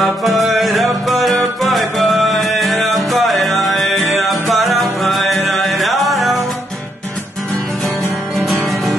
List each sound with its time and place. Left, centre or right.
0.0 s music: centre